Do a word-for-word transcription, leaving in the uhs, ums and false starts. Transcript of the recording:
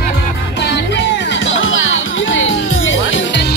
Và đây là món quà món tiền.